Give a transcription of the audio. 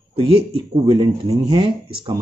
तो ये इक्विवेलेंट नहीं है, इसका।